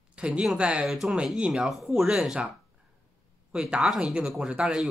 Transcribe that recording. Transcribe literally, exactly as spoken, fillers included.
肯定在中美疫苗互认上会达成一定的共识，当然有。